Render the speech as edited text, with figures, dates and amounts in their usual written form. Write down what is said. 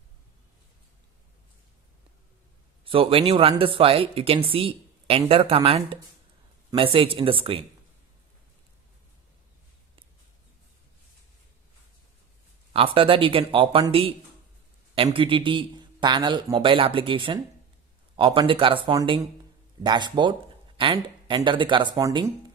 So when you run this file, you can see enter command message in the screen. After that, you can open the MQTT panel mobile application, open the corresponding dashboard and enter the corresponding